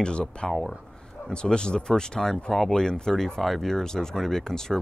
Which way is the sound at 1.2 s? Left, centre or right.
Centre.